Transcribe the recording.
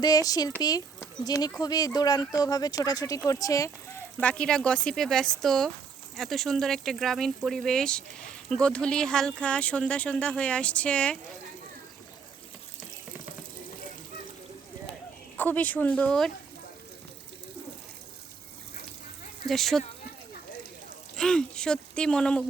শিল্পী যিনি খুবই দুরান্তভাবে ছোটাছুটি করছে, বাকিরা গসিপে ব্যস্ত। এত সুন্দর একটা গ্রামীণ পরিবেশ, গোধূলি হালকা সন্ধ্যা সন্ধ্যা হয়ে আসছে, খুবই সুন্দর, যা সত্যি মনোমুগ্ধ।